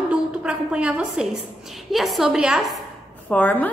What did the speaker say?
Adulto para acompanhar vocês. E é sobre as formas.